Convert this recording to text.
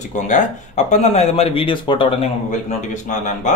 வச்சுக்கோங்க. அப்போ தான் நான் இது மாதிரி வீடியோஸ் போட்ட உடனே உங்கள் மொபைலுக்கு நோட்டிஃபிகேஷன் நண்பா.